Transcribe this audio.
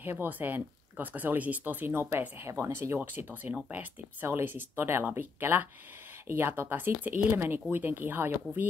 Hevoseen, koska se oli siis tosi nopea se hevonen, se juoksi tosi nopeasti. Se oli siis todella vikkelä. Ja sitten se ilmeni kuitenkin ihan joku